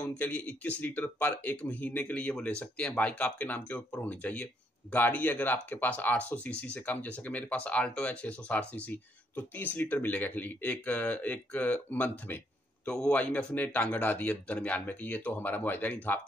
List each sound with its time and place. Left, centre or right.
0.1 s speech: centre
12.8 s speech: centre